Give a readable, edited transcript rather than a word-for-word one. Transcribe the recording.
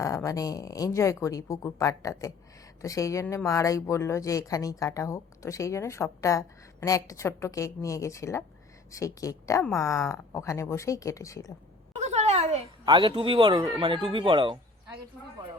মানে এনজয় করি পুকুর পাড়টাতে। তো সেই জন্যে মারাই বললো যে এখানেই কাটা হোক। তো সেই জন্য সবটা মানে একটা ছোট্ট কেক নিয়ে গেছিলাম, সেই কেকটা মা ওখানে বসেই কেটেছিল। আগে টুপি পরো, মানে টুপি পরাও। আগে টুপি পরাও।